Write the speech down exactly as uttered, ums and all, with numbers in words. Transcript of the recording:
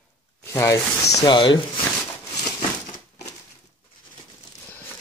Okay, so.